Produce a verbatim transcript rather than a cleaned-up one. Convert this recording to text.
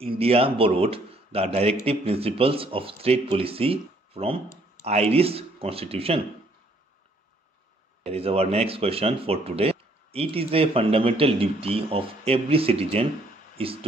India borrowed the Directive Principles of State Policy from Irish Constitution. Here is our next question for today. It is a fundamental duty of every citizen is to.